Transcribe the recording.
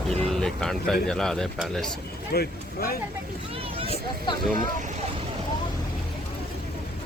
ಇಲ್ಲಿ ಕಾಣ್ತಾ ಇದೆಯಲ್ಲ, ಅದೇ ಪ್ಯಾಲೇಸ್. ಝೂಮ್.